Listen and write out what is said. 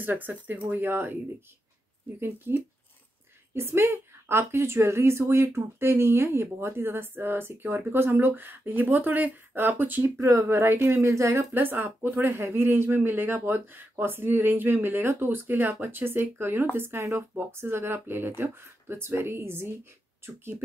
रख सकते हो, या ये देखिए you can keep. इसमें आपकी जो ज्वेलरीज हो ये टूटते नहीं है, ये बहुत ही ज़्यादा सिक्योर, because हम लोग ये बहुत थोड़े आपको चीप वैरायटी में मिल जाएगा, प्लस आपको थोड़े हैवी रेंज में मिलेगा, बहुत कॉस्टली रेंज में मिलेगा। तो उसके लिए आप अच्छे से एक this kind of boxes अगर आप ले लेते हो तो it's very easy to keep.